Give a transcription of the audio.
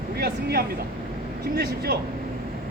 우리가 승리합니다. 힘내십시오.